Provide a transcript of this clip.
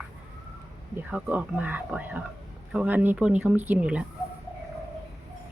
เดี๋ยวเขาก็ออกมาปล่อยเขาเพราะว่าอันนี้พวกนี้เขาไม่กินอยู่แล้ว